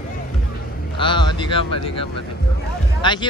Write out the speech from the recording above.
สวัสดีครับ สวัสดีครับ สวัสดี ถ่ายคลิป